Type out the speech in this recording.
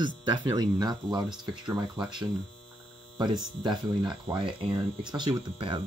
This is definitely not the loudest fixture in my collection, but it's definitely not quiet, and especially with the bad